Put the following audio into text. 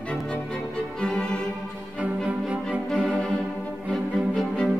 (no speech)